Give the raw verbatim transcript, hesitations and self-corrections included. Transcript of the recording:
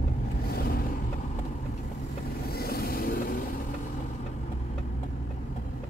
(no speech)